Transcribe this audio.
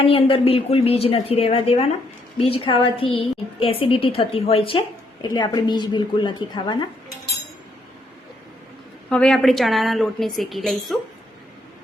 આની અંદર બિલકુલ બીજ નથી રહેવા દેવાના. બીજ ખાવાથી એસિડિટી થતી હોય છે, એટલે આપણે બીજ બિલકુલ નથી ખાવાના. હવે આપણે ચણાના લોટને શેકી લઈશું.